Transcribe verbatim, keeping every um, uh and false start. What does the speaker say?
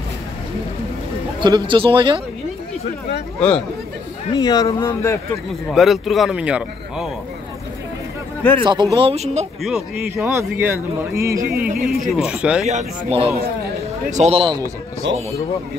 Tulib necha so'm ekan? Ha. Ming yarimdan berib turibmiz bor. Berilib turgani ming yarim. Ava. Sotildimi bu shunda? Yo'q, inshi hozir keldim bana. İnşi inşi inşi bor. Tushsa, молодец. Savdolarınız bo'lsin. Assalomu alaykum.